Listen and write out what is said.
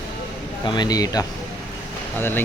Comment ചെയ്യട്ടാ. അതല്ലെങ്കിൽ.